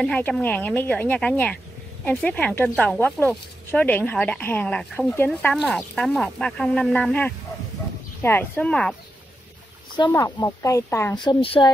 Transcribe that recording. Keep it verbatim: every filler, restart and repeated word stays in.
Hai trăm ngàn em mới gửi nha cả nhà. Em ship hàng trên toàn quốc luôn. Số điện thoại đặt hàng là không chín tám một tám một ba không năm năm ha. Rồi số một. Số một, một cây tàn sum xuê.